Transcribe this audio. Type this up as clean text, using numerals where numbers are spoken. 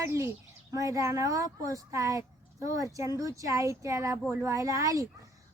चढली. मैदानावर पोचतायत तोवर चंदूची आई त्याला बोलवायला आली.